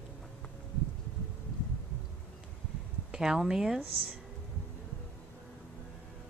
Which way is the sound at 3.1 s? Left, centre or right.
Centre.